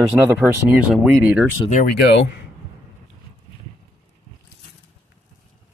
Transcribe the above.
There's another person using weed eater, so there we go.